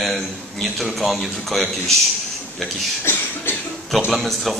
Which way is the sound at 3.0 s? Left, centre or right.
Left.